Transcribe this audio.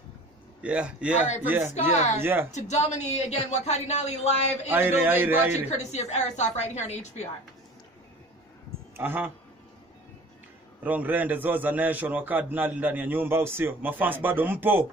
Yeah. All right, from Scar to Domini again, Wakadinali live in the building, brought to you courtesy of Aerosoft right here on HBR. Aha. Rong Rende Zoza Nation, Wakadinali ndani ya nyumba, au sio? Mafans bado mpo?